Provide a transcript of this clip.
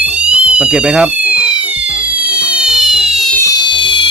สังเกตไหมครับ